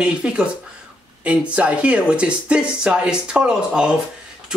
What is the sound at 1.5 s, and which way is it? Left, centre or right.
Speech, centre.